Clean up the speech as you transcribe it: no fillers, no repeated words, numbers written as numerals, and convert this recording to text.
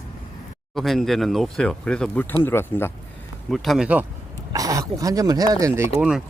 작업했는 데는 없어요. 그래서 물탐 들어왔습니다. 물탐에서 꼭 한 점을 해야 되는데 이거 오늘.